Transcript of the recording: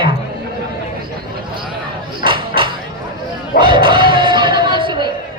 मावशीबाई.